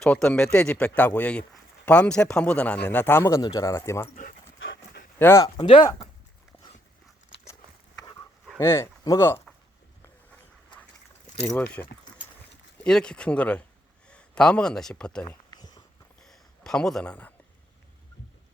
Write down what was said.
줬던 멧돼지 빽다고 여기 밤새 파묻어놨네. 나 다 먹었는 줄 알았디만. 야, 언제? 예, 먹어. 이거 보십시오. 이렇게 큰 거를 다 먹었나 싶었더니 파묻어놔놨네.